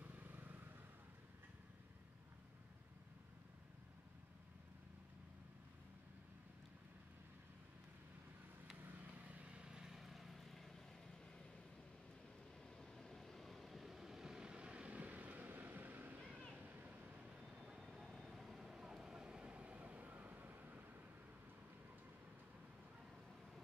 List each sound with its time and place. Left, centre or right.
0.0 s vehicle: right
8.8 s vehicle: right; by 10.7 s centre
12.9 s vehicle: centre; by 17.2 s right
17.6 s vehicle: centre; by 20.8 s right